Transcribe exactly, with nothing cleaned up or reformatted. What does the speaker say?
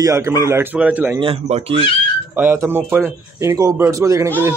आके मैंने लाइट्स वगैरह चलाई हैं। बाकी आया था मैं ऊपर इनको बर्ड्स को देखने के लिए।